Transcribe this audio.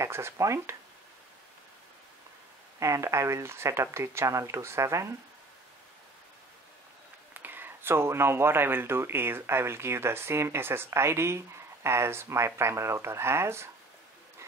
Access point, and I will set up the channel to 7. So now what I will do is I will give the same SSID as my primary router has.